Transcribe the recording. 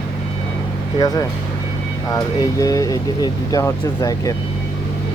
ঠিক আছে। আর এই যে এই দুইটা হচ্ছে জ্যাকের।